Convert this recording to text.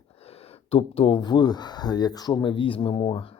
Тобто, якщо ми візьмемо